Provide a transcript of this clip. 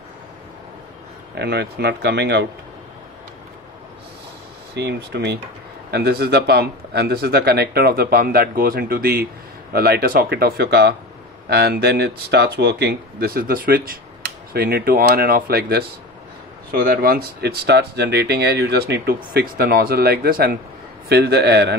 I know it's not coming out, seems to me. And this is the pump, and this is the connector of the pump that goes into the lighter socket of your car, and then it starts working. This is the switch, so you need to on and off like this, so that once it starts generating air, you just need to fix the nozzle like this and fill the air.